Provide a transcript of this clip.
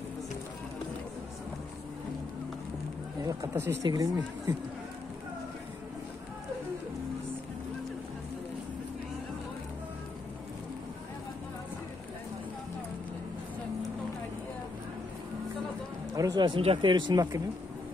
Qa aṭas i s-tigrin. Arus asim jakte eru sin makke.